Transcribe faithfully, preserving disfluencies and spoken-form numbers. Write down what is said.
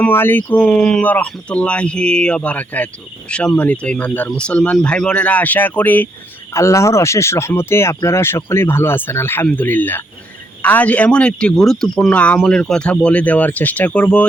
আলাইকুম রহমতুল্লাহি বারাকাতু। সম্মানিত ইমানদার মুসলমান ভাই বোনেরা, আশা করি আল্লাহর অশেষ রহমতে আপনারা সকলেই ভালো আছেন, আলহামদুলিল্লাহ। আজ এমন একটি গুরুত্বপূর্ণ আমলের কথা বলে দেওয়ার চেষ্টা করব।